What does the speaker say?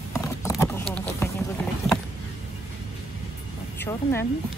Покажу вам, как они выглядят. Вот черные.